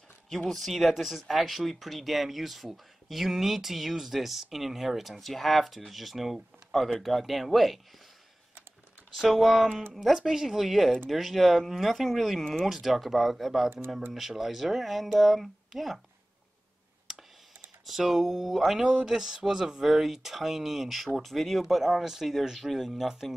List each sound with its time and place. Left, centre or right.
0.5 s speech: centre
9.1 s speech: centre
13.7 s speech: right
14.1 s speech: centre
17.1 s computer keyboard: centre
17.8 s speech: centre